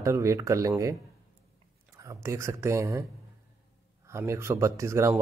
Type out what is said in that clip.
Wait कर लेंगे। आप देख सकते हैं हम 132 ग्राम।